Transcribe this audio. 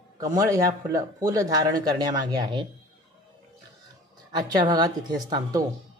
कमळ ह्या फुल धारण करण्यामागे आहे. आजच्या भागात इथेच थांबतो.